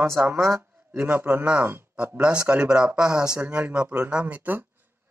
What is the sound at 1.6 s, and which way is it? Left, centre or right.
Speech, right.